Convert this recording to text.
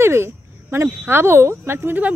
দেবে। মানে ভাবো, মানে তুমি তোমার।